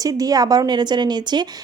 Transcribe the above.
দিয়ে আবারও নেড়েচেড়ে নিচ্ছি।